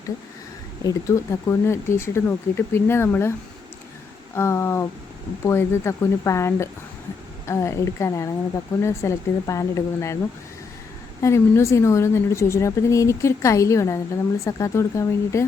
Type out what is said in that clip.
എടുത്തു. തക്കൂന് ടീഷർട്ട് നോക്കിയിട്ട് പിന്നെ നമ്മൾ പോയത് തക്കൂന് പാൻറ് എടുക്കാനാണ്. അങ്ങനെ തക്കൂന് സെലക്ട് ചെയ്ത് പാൻറ് എടുക്കുന്നുണ്ടായിരുന്നു. അങ്ങനെ മിന്നൂസ് ഇങ്ങനെ ഓരോന്ന് എന്നോട് ചോദിച്ചിട്ടുണ്ട്. അപ്പോൾ ഇതിന് എനിക്കൊരു കൈലി വേണമായിരുന്നു, നമ്മൾ സക്കാത്ത് കൊടുക്കാൻ വേണ്ടിയിട്ട്.